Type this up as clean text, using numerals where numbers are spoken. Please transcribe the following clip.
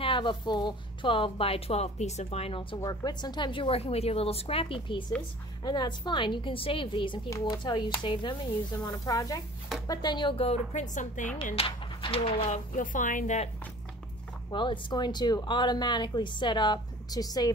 Have a full 12 by 12 piece of vinyl to work with. Sometimes you're working with your little scrappy pieces, and that's fine. You can save these, and people will tell you save them and use them on a project. But then you'll go to print something, and you'll find that, well, it's going to automatically set up to save.